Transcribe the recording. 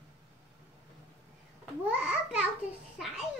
What about the